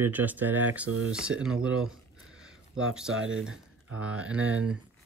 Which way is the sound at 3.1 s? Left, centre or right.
Right.